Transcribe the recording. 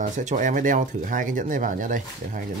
Sẽ cho em ấy đeo thử hai cái nhẫn này vào nhá. Đây, để hai cái nhẫn.